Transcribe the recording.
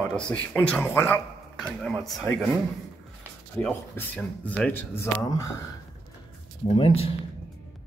Dass sich unterm Roller, kann ich einmal zeigen. Fand ich auch ein bisschen seltsam. Moment.